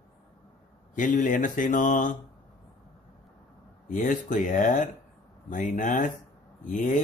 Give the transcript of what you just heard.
கேள்வியில் என்ன செய்யணும்? A square minus A.